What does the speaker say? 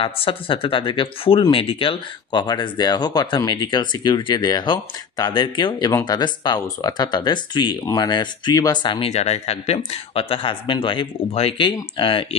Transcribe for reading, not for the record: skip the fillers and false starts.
তার সাথে সাথে তাদেরকে ফুল মেডিকেল কভারেজ দেওয়া হোক, অর্থাৎ মেডিকেল সিকিউরিটি দেওয়া হোক তাদেরকেও এবং তাদের স্পাউস, অর্থাৎ তাদের স্ত্রী, মানে স্ত্রী বা স্বামী যারাই থাকবে, অর্থাৎ হাজব্যান্ড ওয়াইফ উভয়কেই।